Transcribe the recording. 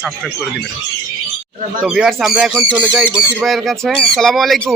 Subscribe করে দিবেন। তো ভিউয়ার্স, আমরা এখন চলে যাই বশির ভাইয়ের কাছে। আসসালামু আলাইকুম।